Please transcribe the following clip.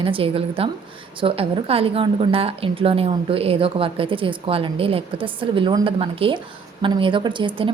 చేయగలుగుతాం. సో ఎవరు ఖాళీగా ఉండకుండా ఇంట్లోనే ఉంటూ ఏదో ఒక వర్క్ అయితే చేసుకోవాలండి. లేకపోతే అస్సలు విలువ ఉండదు మనకి. మనం ఏదో ఒకటి చేస్తేనే.